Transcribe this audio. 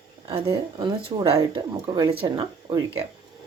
അത് ഒന്ന് ചൂടായിട്ട് നമുക്ക് വെളിച്ചെണ്ണ ഒഴിക്കാം.